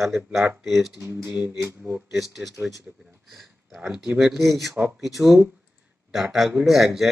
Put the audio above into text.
তাহলে blood test, urine, এইগুলো test test হয়েছিল কিনা। তা আলটিমেটলি এই সব কিছু ডাটাগুলো এক জায়গায়।